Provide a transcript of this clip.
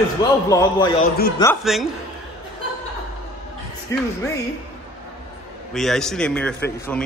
As well vlog while y'all do nothing. Excuse me. But yeah, I see the AmiriFit, you feel me?